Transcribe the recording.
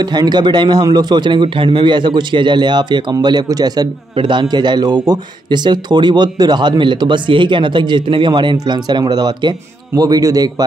ठंड का भी टाइम है, हम लोग सोच रहे हैं कि ठंड में भी ऐसा कुछ किया जाए, लिहाफ या कंबल या कुछ ऐसा प्रदान किया जाए लोगों को जिससे थोड़ी बहुत राहत मिले। तो बस यही कहना था कि जितने भी हमारे इन्फ्लुएंसर हैं मुरादाबाद के, वो वीडियो देख पा।